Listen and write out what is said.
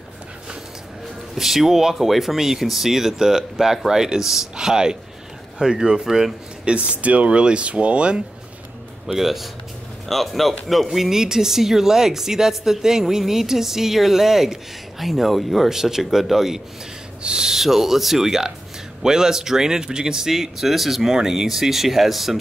If she will walk away from me, you can see that the back right is, hi. Hi, girlfriend, is still really swollen. Look at this. Oh, no, no, we need to see your leg. See, that's the thing. We need to see your leg. I know, you are such a good doggy. So let's see what we got. Way less drainage, but you can see, so this is morning. You can see she has some